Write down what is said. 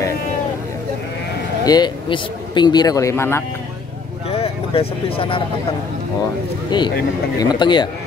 Ya wis ping pira kali manak? Ke nembe sepisan arep meteng. Oh, iya. Ini meteng ya.